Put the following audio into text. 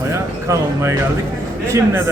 Kan olmaya geldik. Kim ne